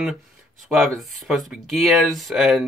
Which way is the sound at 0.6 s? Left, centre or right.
Centre.